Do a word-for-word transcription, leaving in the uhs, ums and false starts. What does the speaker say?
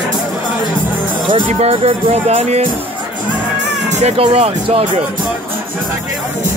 Turkey burger, grilled onion. Can't go wrong. It's all good.